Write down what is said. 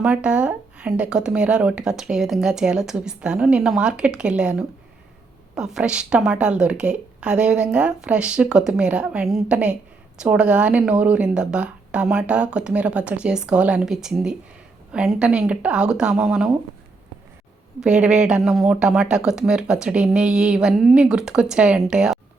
టమాటా and కొత్తిమీర రోటి పచ్చడి ఏ విధంగా చేయాలో చూపిస్తాను. నిన్న మార్కెట్కి వెళ్ళాను, ఫ్రెష్ టమాటాలు దొరికాయి. అదేవిధంగా ఫ్రెష్ కొత్తిమీర. వెంటనే చూడగానే నోరూరిందబ్బా, టమాటా కొత్తిమీర పచ్చడి చేసుకోవాలనిపించింది. వెంటనే ఇంక ఆగుతామా మనం? వేడి వేడి అన్నము, టమాటా కొత్తిమీర పచ్చడి, నెయ్యి ఇవన్నీ గుర్తుకొచ్చాయంటే.